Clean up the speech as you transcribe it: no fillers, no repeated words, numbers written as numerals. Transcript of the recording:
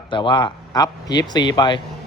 แต่ว่าอัพ PFC ไป